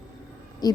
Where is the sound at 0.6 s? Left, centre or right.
Left.